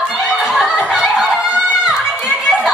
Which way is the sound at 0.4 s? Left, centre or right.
Centre.